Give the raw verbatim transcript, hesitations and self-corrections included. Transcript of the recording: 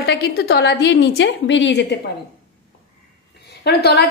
কিন্তু তলা দিয়ে নিচে বেরিয়ে যেতে পারে, কারণ তলা।